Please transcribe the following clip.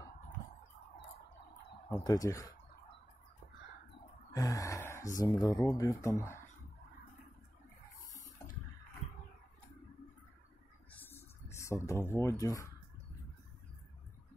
От этих землеробів там, садоводів.